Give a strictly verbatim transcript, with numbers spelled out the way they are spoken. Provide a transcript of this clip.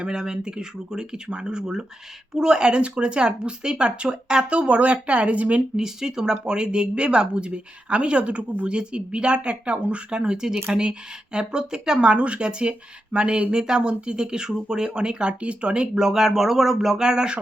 Cameraman থেকে শুরু করে কিছু মানুষ বললো, পুরো অ্যারেঞ্জ করেছে। আর বুঝতেই পারছো এত বড় একটা অ্যারেঞ্জমেন্ট, নিশ্চয়ই তোমরা পরে দেখবে বা বুঝবে। আমি যতটুকু বুঝেছি বিরাট একটা অনুষ্ঠান হয়েছে, যেখানে প্রত্যেকটা মানুষ গেছে, মানে নেতা মন্ত্রী থেকে শুরু করে অনেক আর্টিস্ট, অনেক ব্লগার, বড় বড় ব্লগাররা।